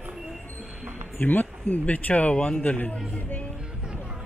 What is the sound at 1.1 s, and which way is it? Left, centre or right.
Speech, left.